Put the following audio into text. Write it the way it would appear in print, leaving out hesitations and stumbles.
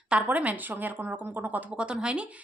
তারপরে ম্যান্ডির সঙ্গে আর কোনো রকম কোনো কথোপকথন হয়নি।